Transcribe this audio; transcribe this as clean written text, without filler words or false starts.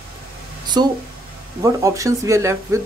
So what options we are left with?